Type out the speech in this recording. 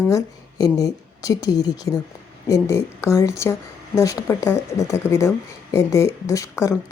എന്നെ ചുറ്റിയിരിക്കുന്നു. എന്റെ കാഴ്ച നഷ്ടപ്പെടത്തക്കവിധം എന്റെ ദുഷ്കർമ്മ.